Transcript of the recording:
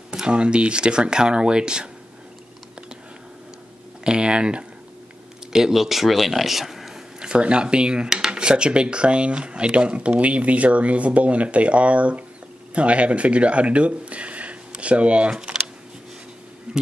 On these different counterweights, and it looks really nice. For it not being such a big crane, I don't believe these are removable, and if they are, I haven't figured out how to do it. So,